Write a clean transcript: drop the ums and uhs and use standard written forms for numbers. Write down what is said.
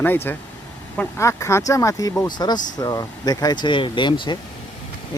બનાવી છે, પણ આ ખાંચામાંથી બહુ સરસ દેખાય છે ડેમ છે.